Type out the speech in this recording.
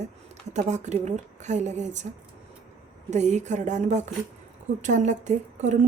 आता भाकरीबरोबर खायला घ्यायचा. दही, खरडा आणि भाकरी खूप छान लागते करून.